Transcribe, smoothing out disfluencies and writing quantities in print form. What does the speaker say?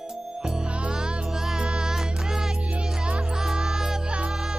Hava Nagila, Hava.